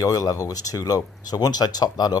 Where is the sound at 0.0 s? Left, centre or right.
Left.